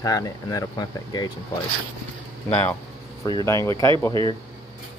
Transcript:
Tighten it, and that'll clamp that gauge in place. Now, for your dangly cable here,